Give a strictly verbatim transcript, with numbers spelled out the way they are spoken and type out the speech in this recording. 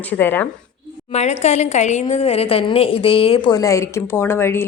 തരാം. മഴക്കാലം കഴിയുന്നത് വരെ തന്നെ ഇതേപോലെ ആയിരിക്കും പോണ വഴിയിൽ.